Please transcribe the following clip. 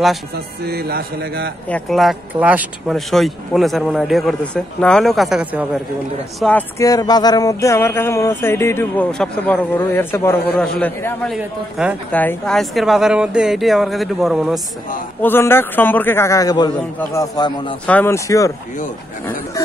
Last 1 lakh last, মানে সই 3.75 মনে আইডিয়া করতেছে, না হলেও কাছাকাছি হবে আর কি বন্ধুরা। তো আজকের বাজারের মধ্যে আমার কাছে মনে হচ্ছে এটাই একটু সবচেয়ে বড় গরু, এর চেয়ে বড় গরু আসলে হ্যাঁ, তাই আজকের বাজারের মধ্যে এইটাই আমার কাছে একটু বড় মনে হচ্ছে। ওজনটা সম্পর্কে কাকা আগে বলবেন। 6 মণ শিওর?